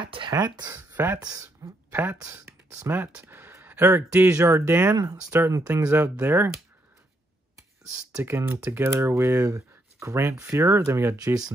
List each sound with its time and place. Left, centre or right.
0.0 s speech: right
0.3 s speech: right
0.7 s speech: right
1.1 s speech: right
1.9 s speech: right
2.9 s a sound: right
3.8 s speech: right
5.9 s speech: right
8.2 s speech: right
11.1 s speech: right